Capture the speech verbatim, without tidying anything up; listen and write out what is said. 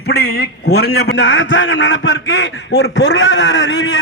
இப்படி குறைஞ்ச இந்த அரசாங்கம் நடப்பதற்கு ஒரு பொருளாதார ரீதியாக.